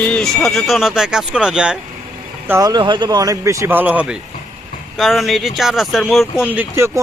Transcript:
সচেতনতায় কাজ করা যায় তাহলে হয়তো বা অনেক বেশি ভালো হবে। কারণ এটি চার রাস্তার মোড়, কোন দিক থেকে কোন।